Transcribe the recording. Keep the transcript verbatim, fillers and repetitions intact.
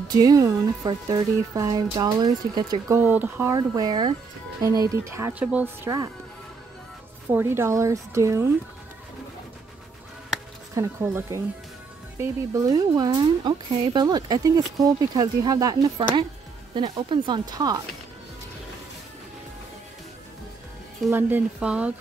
Dune for thirty-five dollars. You get your gold hardware and a detachable strap. forty dollars Dune. It's kinda cool looking. Baby blue one. Okay, but look, I think it's cool because you have that in the front, then it opens on top. London Fog.